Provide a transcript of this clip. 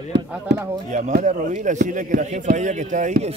Hasta las 11. Llamar a Rovira, decirle que la jefa ella que está ahí, que